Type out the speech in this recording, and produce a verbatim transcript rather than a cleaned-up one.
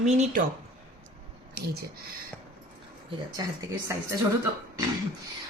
Mini top, এই যে হয়ে যাচ্ছে হাত থেকে, সাইজটা ছোটো তো।